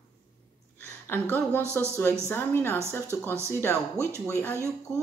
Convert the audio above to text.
And God wants us to examine ourselves to consider which way are you going.